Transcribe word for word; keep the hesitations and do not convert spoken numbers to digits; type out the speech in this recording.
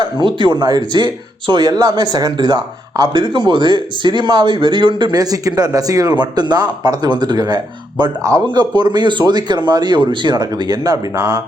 நூற்றி ஒன்று ஆயிடுச்சு. ஸோ எல்லாமே செகண்டரி தான். அப்படி இருக்கும்போது சினிமாவை வெறிகொண்டு நேசிக்கின்ற ரசிகர்கள் மட்டும்தான் படத்துக்கு வந்துட்டு இருக்காங்க. பட் அவங்க பொறுமையும் சோதிக்கிற மாதிரி ஒரு விஷயம் நடக்குது. என்ன அப்படின்னா,